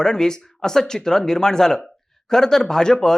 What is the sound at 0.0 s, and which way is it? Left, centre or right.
Speech, centre.